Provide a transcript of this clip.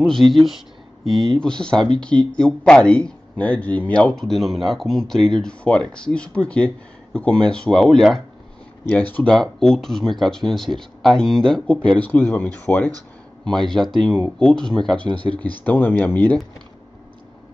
Vídeos e você sabe que eu parei, né, de me autodenominar como um trader de Forex. Isso porque eu começo a olhar e a estudar outros mercados financeiros. Ainda opero exclusivamente Forex, mas já tenho outros mercados financeiros que estão na minha mira.